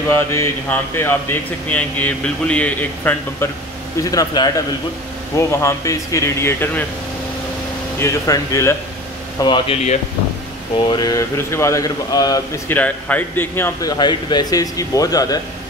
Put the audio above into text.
बाद यहाँ पे आप देख सकते हैं कि बिल्कुल ये एक फ्रंट बम्पर इसी तरह फ्लैट है बिल्कुल, वो वहाँ पे इसके रेडिएटर में ये जो फ्रंट ग्रिल है हवा के लिए। और फिर उसके बाद अगर आप इसकी हाइट देखें आप, हाइट वैसे इसकी बहुत ज़्यादा है।